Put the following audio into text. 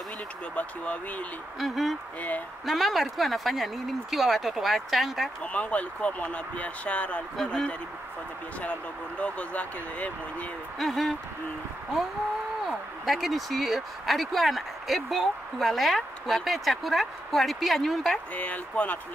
Wawili, tumebaki wawili. Eh. Na mama alikuwa anafanya nini mkiwa watoto wachanga? Mamangu alikuwa mwanabiashara, alikuwa anajaribu kufanya biashara ndogo ndogo zake yeye mwenyewe. Oh, lakini alikuwa able kuwalea, kuwapea chakula, kuwalipia nyumba. Eh, alikuwa.